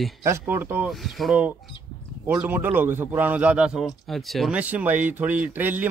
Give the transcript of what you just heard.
Escort तो थोड़ो old model हो गयो थो, पुरानो ज्यादा थो। अच्छा। और मेसी में भाई थोड़ी ट्रेली।